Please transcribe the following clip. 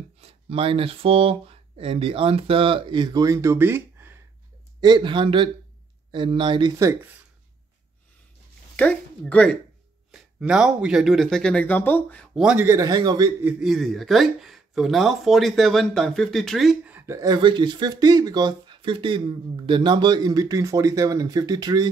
Minus 4, and the answer is going to be 896. Okay, great. Now we shall do the second example. Once you get the hang of it, it's easy, okay? So now 47 times 53, the average is 50 because 50, the number in between 47 and 53.